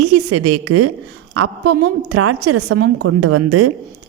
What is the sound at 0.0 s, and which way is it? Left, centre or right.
A woman's voice, right.